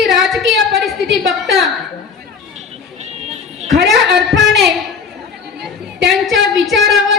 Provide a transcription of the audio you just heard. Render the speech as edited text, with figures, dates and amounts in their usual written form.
राजकीय परिस्थिती बघता खऱ्या अर्थाने त्यांच्या विचारावर.